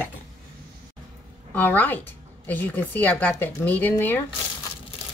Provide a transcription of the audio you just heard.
All right, as you can see, I've got that meat in there.